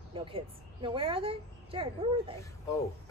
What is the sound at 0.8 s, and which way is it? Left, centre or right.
Speech, centre.